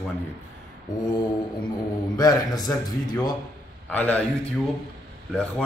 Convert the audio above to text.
اخواني. وامبارح نزلت فيديو على يوتيوب لاخوان.